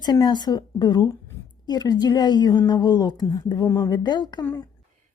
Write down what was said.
Це м'ясо беру і розділяю його на волокна двома виделками.